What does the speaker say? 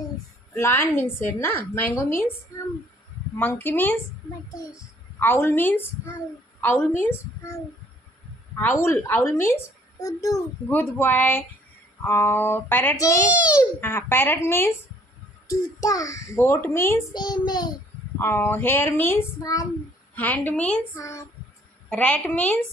Lion means शेर ना। Mango means? Monkey means? Owl means? Owl means? Owl. Owl means? Good boy. और parrot means? हाँ, parrot means? Goat means? और hare means? Hand means? Rat means?